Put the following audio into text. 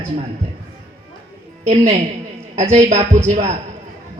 બિરાજમાન થયા. એમને અજય બાપુ જેવા.